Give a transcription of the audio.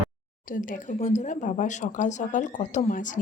তো দেখো বন্ধুরা, বাবা সকাল সকাল কত মাছ।